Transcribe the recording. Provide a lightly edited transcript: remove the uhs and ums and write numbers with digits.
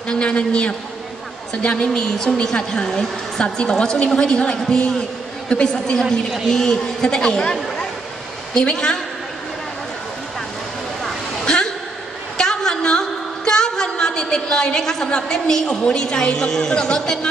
นั่งหน้านั่งเงียบ สัญญาณไม่มีช่วงนี้ขาดหาย 3G บอกว่าช่วงนี้ไม่ค่อยดีเท่าไหร่ค่ะพี่เดี๋ยวเป็น 3G ทันทีเลยค่ะพี่เทตเอก มีไหมคะ ฮะ 9,000 เนาะ9,000 มาติดๆเลยนะคะสำหรับเล่มนี้ โอ้โห ดีใจกระโดดรถเต้นมาก